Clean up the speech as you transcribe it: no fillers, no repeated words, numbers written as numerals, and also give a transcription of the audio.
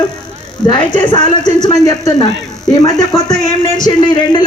దయచేసి ఆలోచించమని చెప్తున్నా. ఈ మధ్య కొత్తగా ఏం నేర్చిండు? ఈ 2